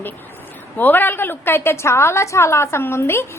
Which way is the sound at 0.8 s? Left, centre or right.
Left.